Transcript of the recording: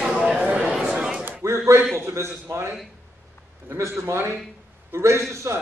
We are grateful to Mrs. Mauney and to Mr. Mauney, who raised a son.